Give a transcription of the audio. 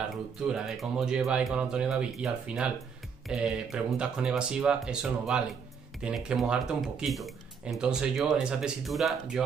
Ruptura, de cómo lleváis con Antonio David y al final preguntas con evasiva, eso no vale. Tienes que mojarte un poquito. Entonces yo en esa tesitura, yo